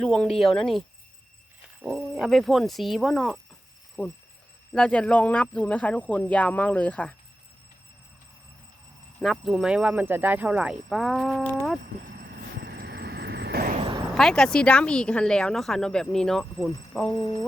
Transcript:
รวงเดียวนะนี่ โอ้ยเอาไปพ่นสีบ่เนาะ คุณ เราจะลองนับดูไหมคะทุกคนยาวมากเลยค่ะ นับดูไหมว่ามันจะได้เท่าไหร่ป๊าด ไผกับสีดำอีกหันแล้วเนาะค่ะเนาะแบบนี้เนาะคุณโอ้